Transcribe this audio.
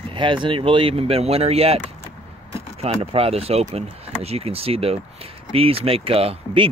It hasn't really even been winter yet. I'm trying to pry this open. As you can see, the bees make bee